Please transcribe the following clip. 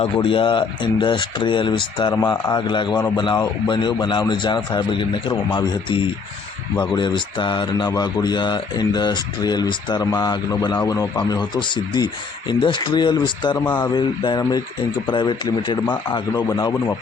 Waghodia industrial વિસ્તારમાં આગ લાગવાનો બનાવ બન્યો. બનાવની જાણ ફાયર બ્રિગેડને કરવામાં આવી હતી. વાઘોડિયા વિસ્તારના વાઘોડિયા ઇન્ડસ્ટ્રીયલ વિસ્તારમાં આગનો બનાવ બનવા પામ્યો હતો. સિદ્ધિ ઇન્ડસ્ટ્રીયલ વિસ્તારમાં આવેલ dynamic ink private લિમિટેડમાં આગનો બનાવ બનવા.